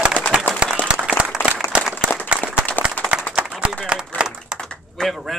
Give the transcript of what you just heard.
I'll be very brief. We have a